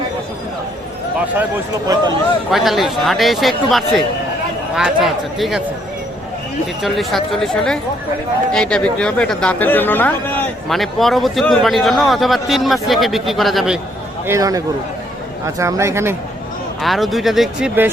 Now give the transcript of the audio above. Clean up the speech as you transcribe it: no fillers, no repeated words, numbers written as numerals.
বাসায় বলছিল 45। 45, হাটে এসে একটু বাড়ছে। আচ্ছা আচ্ছা, ঠিক আছে। 46 47 হলে এইটা বিক্রি হবে। এটা দাঁতের জন্য না, মানে পরবর্তী কুরবানির জন্য অথবা 3 মাস রেখে বিক্রি করা যাবে এই ধরনের গরু। আচ্ছা, আমরা এখানে আরো দুইটা দেখছি বেশ।